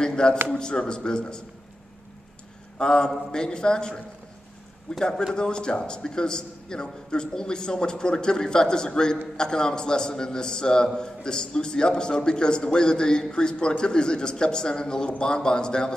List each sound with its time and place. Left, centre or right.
0.0 s a sound: centre
0.5 s a man's voice: left
2.8 s a man's voice: centre